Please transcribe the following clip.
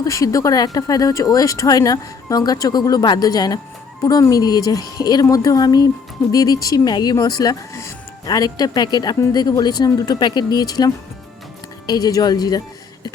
সিদ্ধ করার একটা ফায়দা হচ্ছে ওয়েস্ট হয় না, লঙ্কার চোখোগুলো বাদও যায় না, পুরো মিলিয়ে যায়। এর মধ্যেও আমি দিয়ে দিচ্ছি ম্যাগি মশলা আরেকটা প্যাকেট, আপনাদেরকে বলেছিলাম দুটো প্যাকেট নিয়েছিলাম। এই যে জলজিরা।